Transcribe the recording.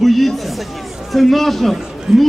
Боїться. Це наша.